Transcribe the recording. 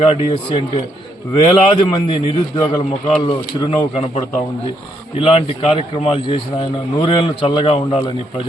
DSC అంటే వేలాది మంది నిరుద్యోగుల ముఖాల్లో చిరునవ్వు కనపడతా ఉంది. ఇలాంటి కార్యక్రమాలు చేసిన ఆయన నూరేళ్లు చల్లగా ఉండాలని ప్రజలు.